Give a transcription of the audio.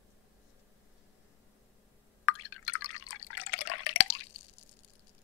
(no speech)